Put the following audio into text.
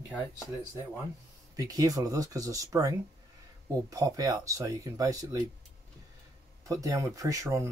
Okay, so that's that one. Be careful of this because the spring will pop out, so you can basically put downward pressure on.